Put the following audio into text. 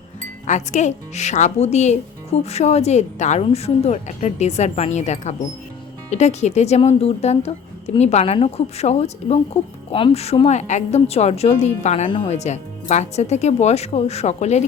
আজকে সাবু দিয়ে খুব সহজে দারুণ সুন্দর একটা ডেজার্ট বানিয়ে দেখাবো। এটা খেতে যেমন দুর্দান্ত, তেমনি বানানো খুব সহজ এবং খুব কম সময় একদম চটজলদি বানানো হয়ে যায়। বাচ্চা থেকে বয়স্ক সকলেরই।